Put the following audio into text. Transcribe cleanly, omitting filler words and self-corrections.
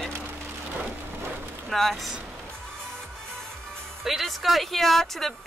Nice. We just got here to the